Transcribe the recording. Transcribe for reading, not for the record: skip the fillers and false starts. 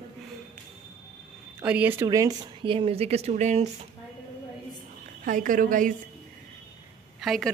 और ये स्टूडेंट्स, ये है म्यूज़िक के स्टूडेंट्स। हाय करो गाइस, हाय करो।